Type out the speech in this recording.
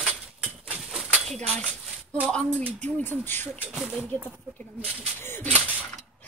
Okay, guys. Well, I'm gonna be doing some tricks. Okay, lady, get the freaking.